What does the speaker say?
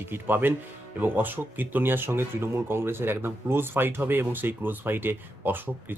ticket পাবেন এবং অশোক কীর্তনিয়ার সঙ্গে তৃণমূল কংগ্রেসের একদম ক্লোজ ফাইট হবে এবং সেই ক্লোজ ফাইটে অশোক